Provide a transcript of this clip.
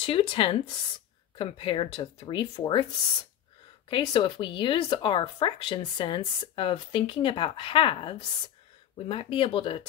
2/10 compared to 3/4. Okay, so if we use our fraction sense of thinking about halves, we might be able to